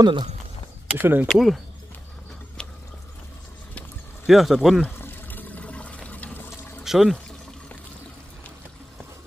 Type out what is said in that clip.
Ich finde ihn cool. Hier, der Brunnen. Schön.